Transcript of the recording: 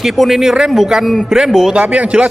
Meskipun ini rem bukan Brembo, tapi yang jelas